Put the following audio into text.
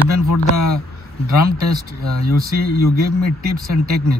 Even for the drum test, you see, you give me tips and technique.